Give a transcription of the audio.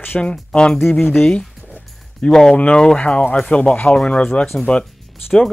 On DVD. You all know how I feel about Halloween Resurrection, but still